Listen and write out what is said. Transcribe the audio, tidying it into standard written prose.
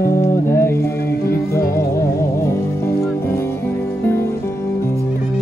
ない人。